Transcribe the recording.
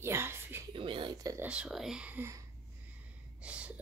Yeah, if you hear me like that, that's why. So.